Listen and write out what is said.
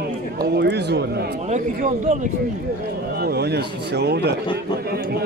Ovo je izvorno. Neki on dole nek smije. Ovo je, oni su se ovdje.